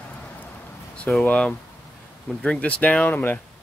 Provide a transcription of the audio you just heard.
So I'm gonna drink this down. I'm gonna